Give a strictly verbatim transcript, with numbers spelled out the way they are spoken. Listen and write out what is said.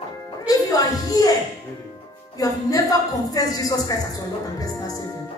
If you are here, you have never confessed Jesus Christ as your Lord and personal Savior.